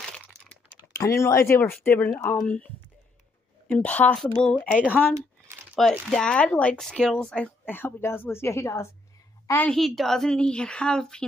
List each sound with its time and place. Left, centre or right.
0.9 s a woman's voice: left
3.7 s speech: centre
5.8 s speech: centre
7.6 s a woman's voice: left
9.7 s speech: centre